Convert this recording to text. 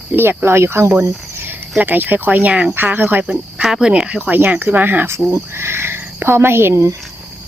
เรียกรออยู่ข้างบน แล้วก็ค่อยๆย่างพาเพิ่นเนี่ยค่อยๆย่างขึ้นมาหาฝูง พอมาเห็น